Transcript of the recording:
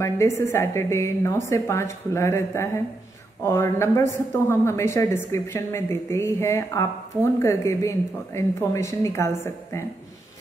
Monday से Saturday 9 से 5 खुला रहता है और नंबर्स तो हम हमेशा डिस्क्रिप्शन में देते ही है, आप फ़ोन करके भी इंफॉर्मेशन निकाल सकते हैं।